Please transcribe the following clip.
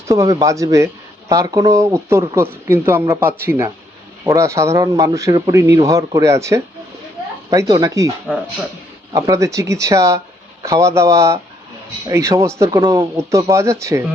সুস্থভাবে বাঁচবে তার কোনো উত্তর কিন্তু আমরা পাচ্ছি না। ওরা সাধারণ মানুষের উপরই নির্ভর করে আছে, তাই তো নাকি? আপনাদের চিকিৎসা, খাওয়া দাওয়া এই সমস্ত কোনো উত্তর পাওয়া যাচ্ছে?